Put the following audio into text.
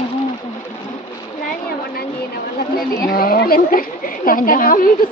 ନାଇଁ, ଆମର ନାନୀ।